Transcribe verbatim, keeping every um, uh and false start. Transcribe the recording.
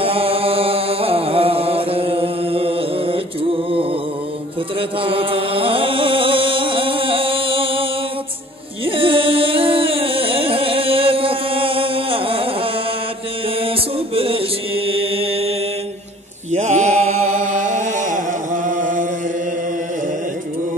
ያረጁ ፍጥረታት የተቀደሱብሽ። ያረጁ።